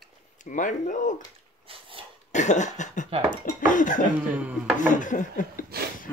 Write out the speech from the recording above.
My milk.